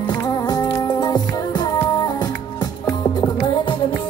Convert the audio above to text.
My sugar. 누가 몰래 내가.